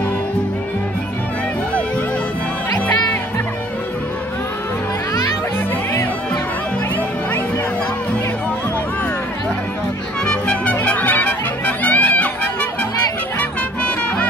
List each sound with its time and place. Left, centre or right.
10.2 s music: centre
13.4 s music: centre